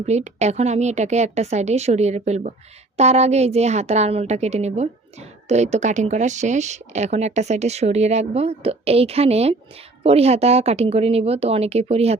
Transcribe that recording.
Complete. এখন আমি এটাকে একটা সাইডে সরিয়ে ফেলবো। তার আগে এই যে হাতার আরমোলটা কেটে নেব। তো এই তো কাটিং করা শেষ। এখন একটা সাইডে সরিয়ে রাখবো। তো এইখানে পরিহাতা কাটিং করে নিব। তো অনেকে পরিহাতা